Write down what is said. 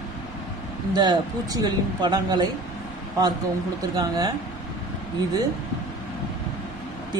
இந்த பூச்சிகளின் படங்களை பார்க்கவும் கொடுத்துருக்காங்க. இது.